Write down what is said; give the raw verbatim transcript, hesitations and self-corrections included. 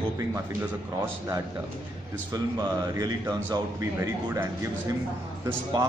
Hoping, my fingers are crossed, that uh, this film uh, really turns out to be very good and gives him the spark.